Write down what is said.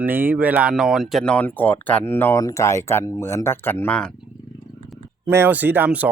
นี้เวลานอนจะนอนกอดกันนอนก่ายกันเหมือนรักกันมาก แมวสีดำส